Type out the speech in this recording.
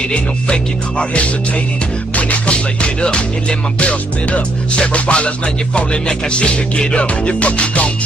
It ain't no faking or hesitating when it comes to hit up and let my barrel split up. Several balas, now you're falling, I can't seem to get up. You're fucking gone.